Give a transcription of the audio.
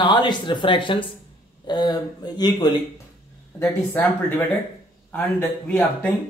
All its refractions equally, that is sample divided, and we obtain.